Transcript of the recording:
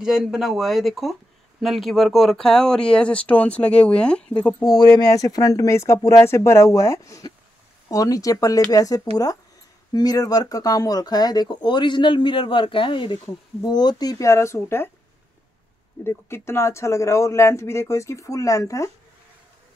Design बना हुआ है, देखो नलकी वर्क हो रखा है और ये ऐसे स्टोन्स लगे हुए हैं। देखो पूरे में ऐसे फ्रंट में इसका पूरा ऐसे भरा हुआ है और नीचे पल्ले पे ऐसे पूरा मिरर वर्क का काम हो रखा है। देखो original mirror work है ये, देखो बहुत ही प्यारा सूट है। ये देखो कितना अच्छा लग रहा है और लेंथ भी देखो इसकी फुल लेंथ है।